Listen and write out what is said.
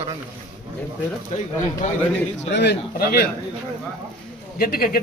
ఏం పేరు? ప్రవీణ్. గట్టిగా.